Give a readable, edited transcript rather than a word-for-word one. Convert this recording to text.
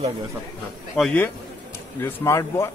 लगे सब। और ये स्मार्ट बॉय।